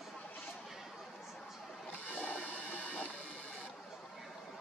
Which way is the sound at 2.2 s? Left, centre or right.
Left.